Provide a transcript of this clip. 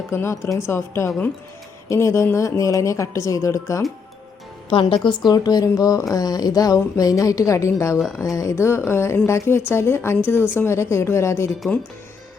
വെക്കുന്നു അത്രയും സോഫ്റ്റ് ആകും. ഇനി ഇതൊന്ന് നീളനെ കട്ട് ചെയ്തെടുക്കാം. പണ്ടൊക്കെ സ്കൂൾ വിട്ട് വരുമ്പോൾ ഇതാവും മെയിനായിട്ട് കടി ഉണ്ടാവുക. ഇത് ഉണ്ടാക്കി വെച്ചാൽ 5 ദിവസം വരെ കേട് വരാതിരിക്കും.